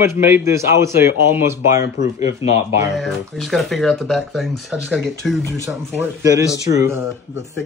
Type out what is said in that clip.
Much made this, I would say, almost Byron proof, if not Byron proof. We just got to figure out the back things. I just got to get tubes or something for it. That is true. The thick.